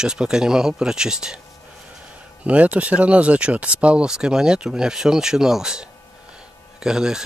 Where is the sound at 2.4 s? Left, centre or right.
Centre.